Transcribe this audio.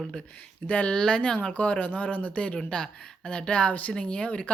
ഇതെല്ലാം ഞങ്ങൾക്ക് ഓരോന്നോരോന്ന് തരും കേട്ടോ. എന്നിട്ട് ആവശ്യമുണ്ടെങ്കിൽ ഒരു.